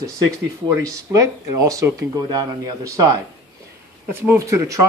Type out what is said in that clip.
It's a 60-40 split. It also can go down on the other side. Let's move to the trunk.